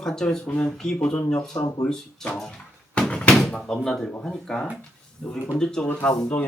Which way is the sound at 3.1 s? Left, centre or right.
Centre.